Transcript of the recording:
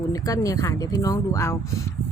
ก็เนี่ยค่ะ เดี๋ยวพี่น้องดูเอา